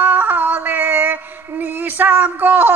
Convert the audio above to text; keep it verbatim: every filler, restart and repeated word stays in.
嘞，你三个。